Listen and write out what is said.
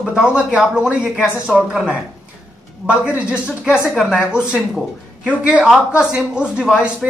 बताऊंगा कि आप लोगों ने ये कैसे सॉल्व करना है, बल्कि रजिस्टर कैसे करना है उस सिम को, क्योंकि आपका सिम उस डिवाइस पे।